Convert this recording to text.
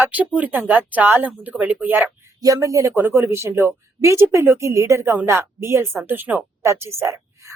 కక్షపూరితంగా చాలా ముందుకు వెళ్లిపోయారు. ఎమ్మెల్యేల కొనుగోలు విషయంలో బీజేపీలోకి లీడర్ గా ఉన్న బిఎల్ సంతోష్ ను టచ్ చేశారు.